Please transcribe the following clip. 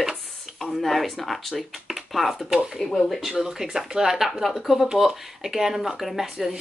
It's on there, it's not actually part of the book. It will literally look exactly like that without the cover, but again, I'm not going to mess with